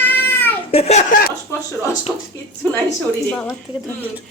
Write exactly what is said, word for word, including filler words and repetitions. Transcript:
রসকস রসকস কিচ্ছু নাই শরীরে। বাবার থেকে। হুম।